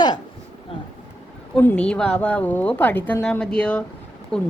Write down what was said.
ഉണ്ണി വാവാവോ പാടിത്തന്നാ മതിയോ?